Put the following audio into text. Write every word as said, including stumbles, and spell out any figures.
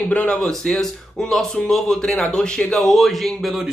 Lembrando a vocês, o nosso novo treinador chega hoje em Belo Horizonte.